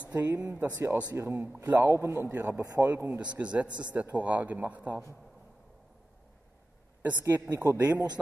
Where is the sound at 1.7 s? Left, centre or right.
Right.